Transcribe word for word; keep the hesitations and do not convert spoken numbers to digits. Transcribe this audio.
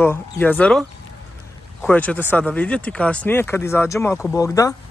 Jezero, koje ćete sada vidjeti kasnije kad izađemo, ako Bog da.